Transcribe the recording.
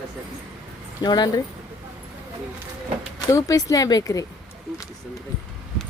ನೋಡಣ್ರಿ, two ಪೀಸ್ನೇ ಬೇಕ್ರಿ. Two piece ಅಂದರೆ.